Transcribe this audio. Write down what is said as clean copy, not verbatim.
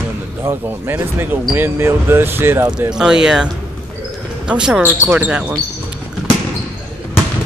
Him to dunk on. Man, this nigga windmill does shit out there, man. Oh, yeah. I wish I would recorded that one.